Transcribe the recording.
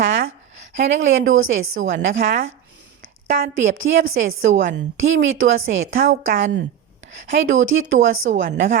ให้นักเรียนดูเศษส่วนนะคะ การเปรียบเทียบเศษส่วนที่มีตัวเศษเท่ากัน ให้ดูที่ตัวส่วนนะคะ